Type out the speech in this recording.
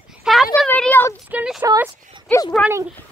Half the video is going to show us just running.